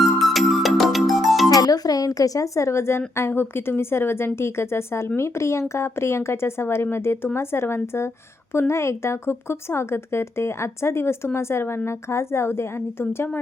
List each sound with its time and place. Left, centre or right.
0.3 s music: centre
1.5 s speech: left